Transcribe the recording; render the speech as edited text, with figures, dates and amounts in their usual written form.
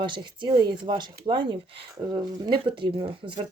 Ваших цілей, з ваших планів, не потрібно звертати.